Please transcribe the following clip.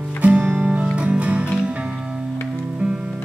(no speech)